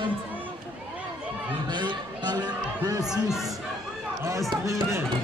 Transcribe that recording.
Allen Bosius aus Bremen.